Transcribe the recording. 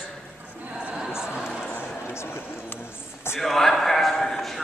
You know, I pastored a church.